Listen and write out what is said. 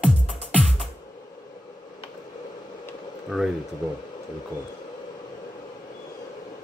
Ready to go to record.